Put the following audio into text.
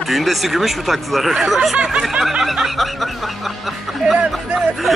Düğünde size gümüş mü taktılar arkadaş? Eren bize.